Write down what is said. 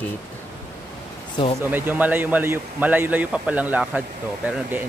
Gate. So medyo malayo-layo pa palang lakad to, pero nag.